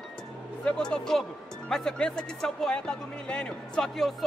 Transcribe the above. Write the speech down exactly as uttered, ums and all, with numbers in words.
Você botou fogo, mas você pensa que você é o poeta do milênio. Só que eu sou.